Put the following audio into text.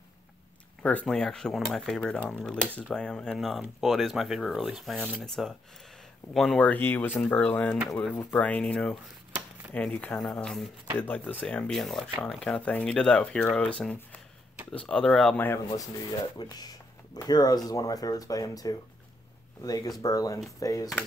Personally, actually one of my favorite releases by him, and well, it is my favorite release by him, and it's one where he was in Berlin with Brian Eno, and he kind of did like this ambient electronic kind of thing. He did that with Heroes, and this other album I haven't listened to yet, which Heroes is one of my favorites by him too. I think his Berlin phase was